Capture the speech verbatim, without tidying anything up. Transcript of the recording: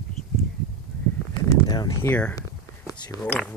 And then down here, see we're over.